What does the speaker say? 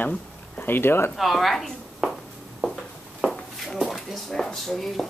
How you doing? Alrighty. I'm gonna walk this way. I'll show you.